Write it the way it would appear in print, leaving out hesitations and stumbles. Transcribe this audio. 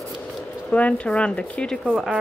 Blend around the cuticle